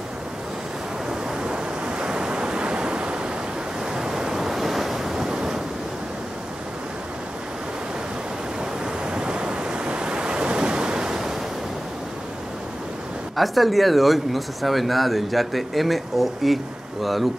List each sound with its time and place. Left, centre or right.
1.4 s waves: right
9.0 s waves: right
13.4 s speech: centre